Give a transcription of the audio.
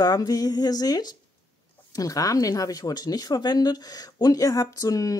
Rahmen, wie ihr hier seht. Den Rahmen, den habe ich heute nicht verwendet. Und ihr habt so einen